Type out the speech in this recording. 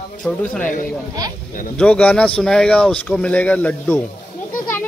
छोटू सुनाएगा ये गाना। जो गाना सुनाएगा उसको मिलेगा लड्डू।